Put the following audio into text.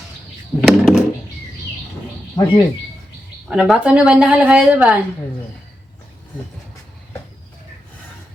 মাসি। মানে বাতনে বান্ধা খালে খাইয়ে যাবেন। এই যে।